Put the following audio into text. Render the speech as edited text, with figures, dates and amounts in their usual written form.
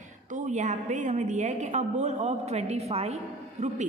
तो यहाँ पे हमें दिया है कि a ball of 25 rupees.